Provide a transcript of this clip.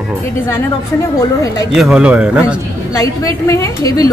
ये designer option है, होलो है, लाइट ये होलो है ना, लाइट वेट में है, हेवी।